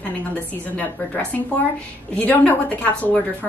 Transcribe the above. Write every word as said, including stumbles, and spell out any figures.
Depending on the season that we're dressing for. If you don't know what the capsule wardrobe